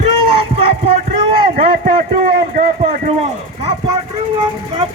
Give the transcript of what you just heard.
காப்பாற்றுவோம், காப்பாற்றுவோம், காப்பாற்றுவோம், காப்பாற்றுவோம்.